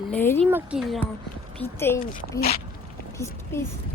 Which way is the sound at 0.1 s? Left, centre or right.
Centre.